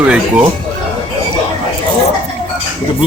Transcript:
왜 있고. 근데 물.